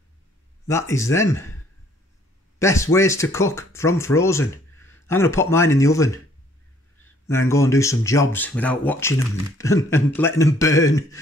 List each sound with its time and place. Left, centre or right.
0.7 s speech: centre
2.6 s speech: centre
7.2 s speech: centre